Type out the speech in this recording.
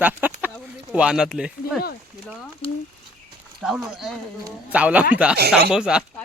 वाहनातले. चावला होता तांबवसा.